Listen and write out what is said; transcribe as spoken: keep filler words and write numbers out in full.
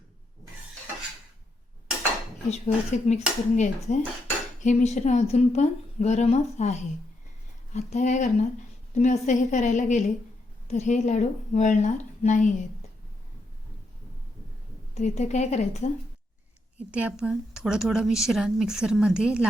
हे व्यवस्थित मिक्स करून घ्यायचं आहे. हे मिश्रण अजून पण गरमच आहे. आता काय करणार, तुम्ही असं हे करायला गेले तर हे लाडू वळणार नाही आहेत. तर इथे काय करायचं, इथे आपण थोडं थोडं मिश्रण मिक्सरमध्ये ला.